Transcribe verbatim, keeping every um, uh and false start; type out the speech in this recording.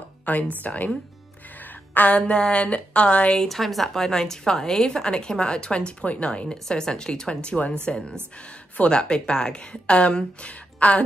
Einstein. And then I times that by ninety-five and it came out at twenty point nine. So essentially twenty-one sins for that big bag. Um, and